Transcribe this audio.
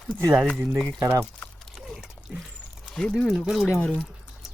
ती झाली जिंदगी खराब. हे तुम्ही लवकर उड्या मारू.